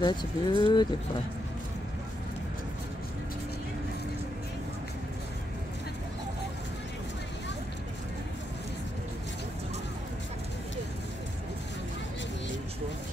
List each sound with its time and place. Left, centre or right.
0.0 s speech: centre